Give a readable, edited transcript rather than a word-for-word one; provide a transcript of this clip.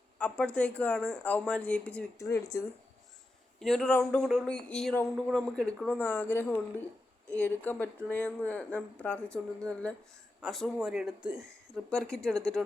അപ്പോഴത്തേക്കാണ് അവന്മാർ ജയിപ്പിച്ച് വിക്ടറി അടിച്ചത്. ഇനി ഒരു റൗണ്ടും കൂടെ ഉള്ളൂ. ഈ റൗണ്ടും കൂടെ നമുക്ക് എടുക്കണമെന്ന് ആഗ്രഹമുണ്ട്. എടുക്കാൻ പറ്റണേന്ന് ഞാൻ പ്രാർത്ഥിച്ചുകൊണ്ട് നല്ല മഷ്റൂം വരെ എടുത്ത് റിപ്പയർ കിറ്റ് എടുത്തിട്ടുണ്ട്.